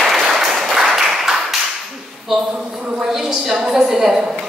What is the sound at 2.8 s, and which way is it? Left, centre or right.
Speech, centre.